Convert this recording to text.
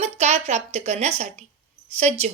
चमत्कार प्राप्त करण्यासाठी सज्ज.